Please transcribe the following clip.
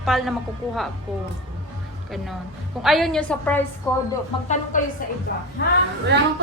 Na makukuha ko. Ganon. Kung ayaw nyo sa price ko, magtanong kayo sa iba. Ha? Wala.